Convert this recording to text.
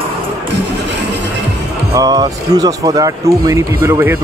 Excuse us for that, too many people over here.